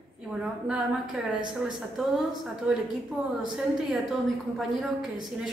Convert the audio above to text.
Y bueno, nada más que agradecerles a todos, a todo el equipo docente y a todos mis compañeros que sin ellos